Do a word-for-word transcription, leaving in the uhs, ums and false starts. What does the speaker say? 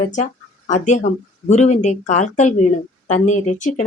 അദ്ദേഹം ഗുരുവിന്റെ കാൽക്കൽ വീണ് തന്നെ രക്ഷിക്കണം.